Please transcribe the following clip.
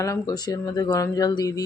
কষিয়ে মধ্যে গরম জল দিয়ে দিই।